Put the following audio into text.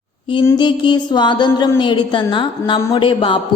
ഇന്ത്യക്ക് സ്വാതന്ത്ര്യം നേടിത്തന്ന നമ്മുടെ ബാപ്പു.